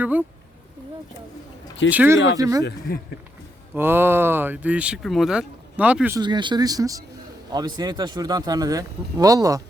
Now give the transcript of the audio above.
Bu? Çevir bakayım bir. Vay, değişik bir model. Ne yapıyorsunuz gençler, iyisiniz? Abi seni ta şuradan tanıdı. Valla.